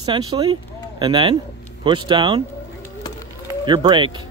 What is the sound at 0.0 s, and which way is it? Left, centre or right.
Speech, centre.